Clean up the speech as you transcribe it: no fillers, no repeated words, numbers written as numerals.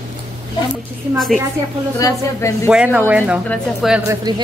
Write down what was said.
Muchísimas gracias por los Gracias, bendiciones. Bueno, bueno. Gracias por el refrigerio.